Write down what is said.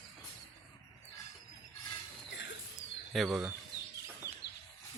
हे बघा.